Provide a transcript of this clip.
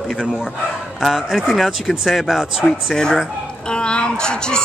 Even more. Anything else you can say about sweet Sandra? She just